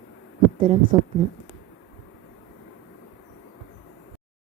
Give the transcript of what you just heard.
ഉത്തരം സ്വപ്നം.